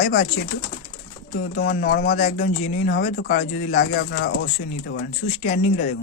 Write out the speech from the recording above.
পাচ্ছি একটু। তো তোমার নর্মাল একদম জেনুইন হবে। তো কারো যদি লাগে আপনারা অবশ্যই নিতে পারেন। শুধু স্ট্যান্ডিংটা দেখুন।